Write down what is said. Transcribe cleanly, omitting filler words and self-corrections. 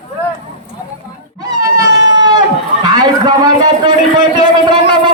काय जबरदस्त जोडी पळते मित्रांनो.